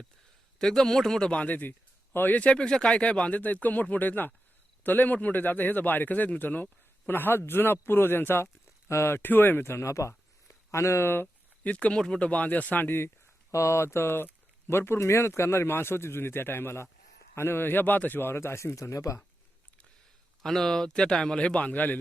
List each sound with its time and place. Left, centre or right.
0.6 s speech: centre
1.3 s speech: left
7.1 s a man's voice: left
8.9 s speech: left
11.0 s a man's voice: left
11.6 s speech: left
11.9 s speech: centre
12.2 s speech: left
13.5 s a man's voice: left
20.4 s speech: centre; by 21.9 s left